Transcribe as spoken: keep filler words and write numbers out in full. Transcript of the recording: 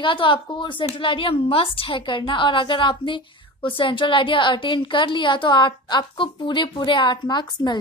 तो आपको वो central idea must है करना, और अगर आपने वो central idea attend कर लिया तो आप, आपको पूरे पूरे आठ मार्क्स मिल।